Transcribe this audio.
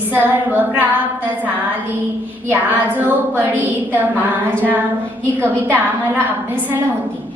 सर्व प्राप्त झाली या झोपडीत माझ्या. ही कविता मला अभ्यासाला होती.